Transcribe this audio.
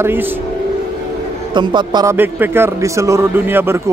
Paris, tempat para backpacker di seluruh dunia berkumpul.